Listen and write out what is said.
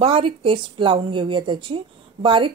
बारीक पेस्ट लावून घेऊया त्याची. बारीक.